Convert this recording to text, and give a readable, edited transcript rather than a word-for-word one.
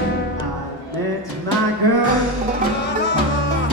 I met my girl.